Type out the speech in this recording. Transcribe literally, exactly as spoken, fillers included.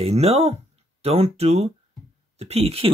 No, don't do the P E Q.